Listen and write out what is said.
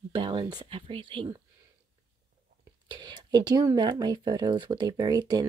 balance everything. I do mat my photos with a very thin